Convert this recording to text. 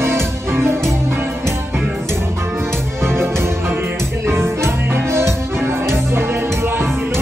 Yo tengo una de admiración, yo tengo una bien que les gane, para eso del vacilón.